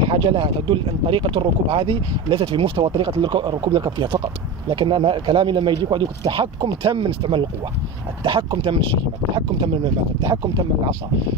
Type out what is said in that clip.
حاجة لها تدل أن طريقة الركوب هذه ليست في مستوى طريقة الركوب اللي يركب فيها فقط. لكن أنا كلامي لما يجيك واحد يقول التحكم تم من استعمال القوة، التحكم تم من الشكيمة، التحكم تم من المرماة، التحكم تم من العصا.